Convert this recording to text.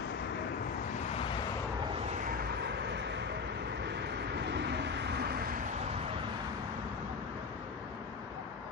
(no speech)